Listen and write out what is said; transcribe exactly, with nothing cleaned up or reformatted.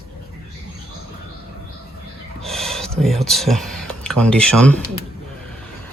তো এই হচ্ছে কন্ডিশন।